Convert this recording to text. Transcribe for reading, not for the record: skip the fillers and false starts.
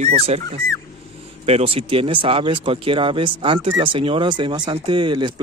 Digo cercas. Pero si tienes aves, cualquier aves, antes las señoras de más antes les